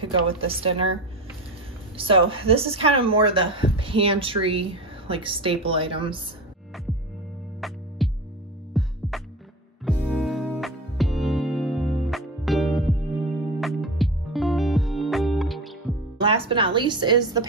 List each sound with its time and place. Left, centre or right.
0.0 s a woman's voice: centre
2.2 s a woman's voice: right
7.6 s music: centre
16.2 s a woman's voice: centre